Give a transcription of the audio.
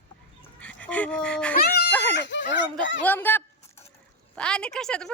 पाणी ओम गप, ओम गप. पाणी कशात?